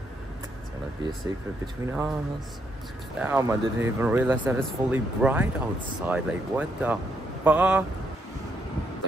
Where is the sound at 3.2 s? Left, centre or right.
Centre.